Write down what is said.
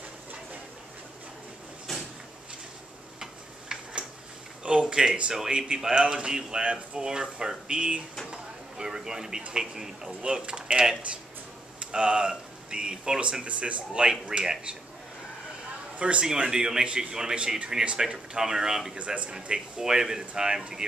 Okay, so AP Biology, Lab 4, Part B, where we're going to be taking a look at the photosynthesis light reaction. First thing you want to do, you want to make sure you turn your spectrophotometer on, because that's going to take quite a bit of time to give.